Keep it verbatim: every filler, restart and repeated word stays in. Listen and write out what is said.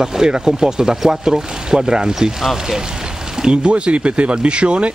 Era composto da quattro quadranti. Ah, ok. In due si ripeteva il biscione.